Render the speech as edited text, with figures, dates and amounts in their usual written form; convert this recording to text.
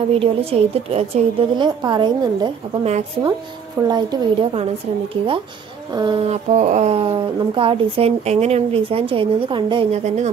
വീഡിയോയിൽ ചെയ്തതിൽ പറയുന്നുണ്ട്. അപ്പോൾ മാക്സിമം ഫുള്ളായിട്ട് വീഡിയോ കാണാൻ ശ്രമിക്കുക. അപ്പോൾ നമുക്ക് ആ ഡിസൈൻ എങ്ങനെയാണ് ഡിസൈൻ ചെയ്യുന്നത് കണ്ടു കഴിഞ്ഞാൽ തന്നെ.